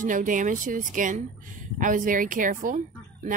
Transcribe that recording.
No damage to the skin. I was very careful.